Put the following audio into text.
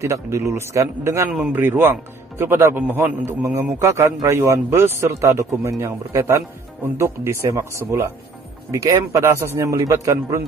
Tidak diluluskan dengan memberi ruang kepada pemohon untuk mengemukakan rayuan beserta dokumen yang berkaitan untuk disemak semula. BKM pada asasnya melibatkan.